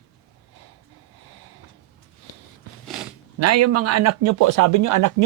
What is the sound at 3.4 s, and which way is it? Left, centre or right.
Speech, right.